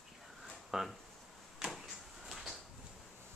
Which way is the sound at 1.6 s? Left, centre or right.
Centre.